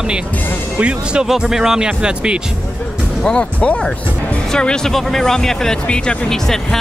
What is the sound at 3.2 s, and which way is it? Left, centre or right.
Speech, centre.